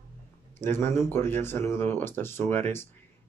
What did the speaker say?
Les mando un cordial saludo hasta sus hogares.